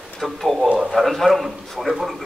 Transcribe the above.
득보고 다른 사람은 손해보는.